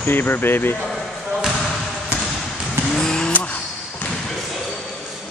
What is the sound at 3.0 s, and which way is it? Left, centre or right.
Vehicle, centre.